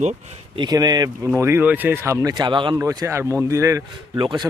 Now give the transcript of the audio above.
এখানে নদী রয়েছে, সামনে চা বাগান রয়েছে, আর মন্দিরের লোকেশন।